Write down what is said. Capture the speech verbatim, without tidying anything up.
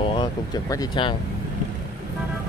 Có công trường Quách Thị Trang.